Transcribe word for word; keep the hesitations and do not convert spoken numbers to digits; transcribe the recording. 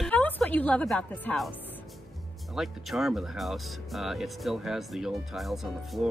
Tell us what you love about this house. I like the charm of the house. Uh, it still has the old tiles on the floor.